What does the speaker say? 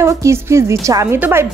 Kiss ফিস দিচ্ছে। আমি তো ভাই।